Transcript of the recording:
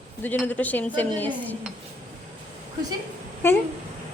দুজনে দুটো same same নিয়ে এসেছি। খুশি?